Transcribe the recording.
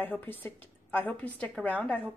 I hope you stick around. I hope